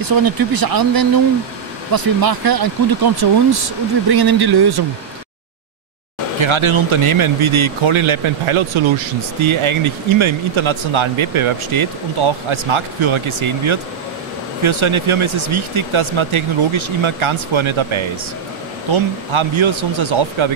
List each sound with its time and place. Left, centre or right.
0.0 s speech: right
6.4 s speech: right